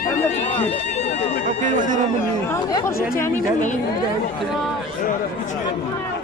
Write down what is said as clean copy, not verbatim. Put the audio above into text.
كاين واحد مني. خرجوا ثاني مني.